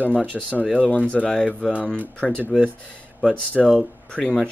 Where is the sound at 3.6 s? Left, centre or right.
Centre.